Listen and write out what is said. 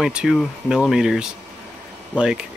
2 millimeters. Like,